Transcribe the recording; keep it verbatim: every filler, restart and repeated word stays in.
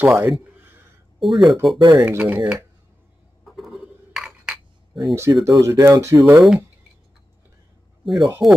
Slide. We're going to put bearings in here. You can see that those are down too low. Made a hole.